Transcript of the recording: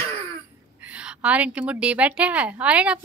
आर्यन की मुड्डी बैठे है। आर्यन, आप।